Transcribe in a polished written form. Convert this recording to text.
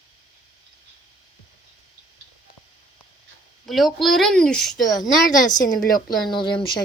Bloklarım düştü. Nereden senin blokların oluyormuş?